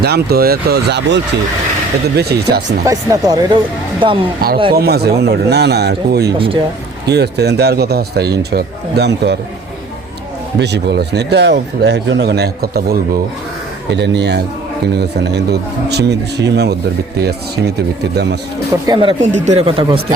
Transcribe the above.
দাম তো এত যা বলছি এত বেশি চাস না। পাইস না তো আর এটা দাম আর কম আছে অন্যটা। না না, কই কি হচ্ছে তার কথা হস্তাই ইনশত দাম তো আর বেশি বলস না। এটা একজন এক কথা বলবো, এটা নিয়ে কোনো কিছু না, কিন্তু সীমিত সীমাবদ্ধ ভিত্তি আছে, সীমিত ভিত্তির দাম আছে। তোর ক্যামেরা কোন দিক ধরে কথা কস?